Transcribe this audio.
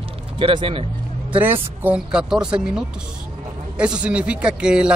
¿Qué horas tiene? 3 con 14 minutos. Eso significa que la